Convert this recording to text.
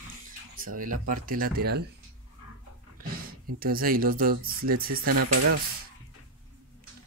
Vamos a ver la parte lateral. Entonces ahí los dos LEDs están apagados.